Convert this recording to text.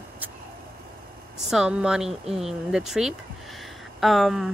some money in the trip.